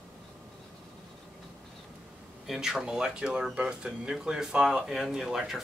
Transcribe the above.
Intramolecular, both the nucleophile and the electrophile.